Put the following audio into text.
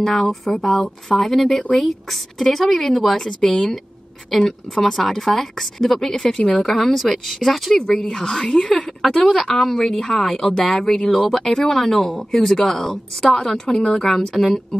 Now for about 5 and a bit weeks. Today's probably been the worst it's been for my side effects. They've upped me to 50 milligrams, which is actually really high. I don't know whether I'm really high or they're really low, but everyone I know who's a girl started on 20 milligrams and then